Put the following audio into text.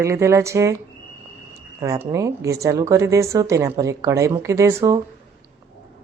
લીધેલા છે. હવે આપણે ગેસ ચાલુ કરી દઈશું, તેના પર એક કઢાઈ મૂકી દઈશું.